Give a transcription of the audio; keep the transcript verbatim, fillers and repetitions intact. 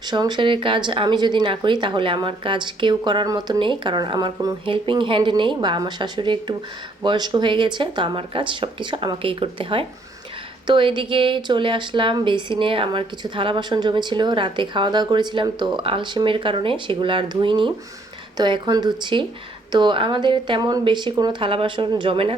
সংসারের কাজ আমি যদি না করি তাহলে আমার কাজ কেউ করার মতো নেই, কারণ আমার কোনো হেল্পিং হ্যান্ড নেই বা আমার শাশুড়ি একটু বয়স্ক হয়ে গেছে, তো আমার কাজ সব কিছু আমাকেই করতে হয়। তো এদিকে চলে আসলাম বেসিনে, আমার কিছু থালা বাসন জমেছিল, রাতে খাওয়া দাওয়া করেছিলাম, তো আলসেমের কারণে সেগুলো আর ধুইনি, তো এখন ধুচ্ছি। তো আমাদের তেমন বেশি কোনো থালা বাসন জমে না।